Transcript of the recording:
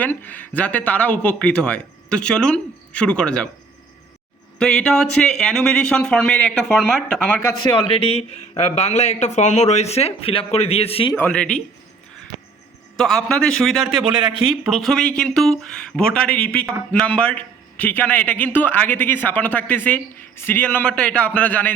যাতে তারা উপকৃত হয়। তো চলুন শুরু করা যাক। তো এটা হচ্ছে অ্যানুমেরেশন ফর্মের একটা ফরম্যাট। আমার কাছে অলরেডি বাংলায় একটা ফর্মও রয়েছে, ফিল আপ করে দিয়েছি অলরেডি। তো আপনাদের সুবিধার্থে বলে রাখি, প্রথমেই কিন্তু ভোটারের ইপিক নাম্বার, ঠিকানা, এটা কিন্তু আগে থেকেই ছাপানো থাকতেছে। সিরিয়াল নাম্বারটা এটা আপনারা জানেন।